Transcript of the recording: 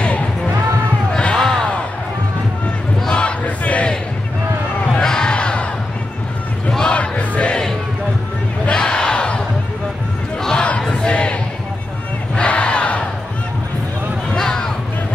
Democracy! Now! Democracy! Now! Democracy! Now!